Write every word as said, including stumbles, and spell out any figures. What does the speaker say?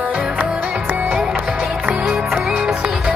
너를 부를 때 이 뒤튼 시간.